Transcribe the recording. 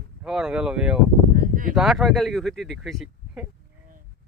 સવારનો વહેલો વેવો. એ તો 8 વાગ્યા લગી હુતી હતી ખુશી.